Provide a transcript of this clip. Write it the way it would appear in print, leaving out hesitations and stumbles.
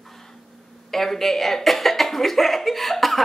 Every day, every day.